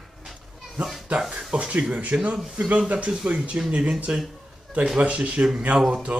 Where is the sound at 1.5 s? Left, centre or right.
Right.